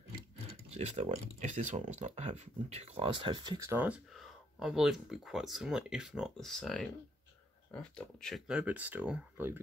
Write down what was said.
So if this one was not have two claws, have fixed eyes, I believe it would be quite similar, if not the same. I have to double check though, but still, I believe.